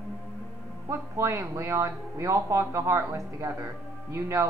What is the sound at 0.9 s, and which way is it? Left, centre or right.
Speech, right.